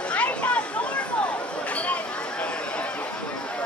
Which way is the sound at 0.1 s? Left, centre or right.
Left.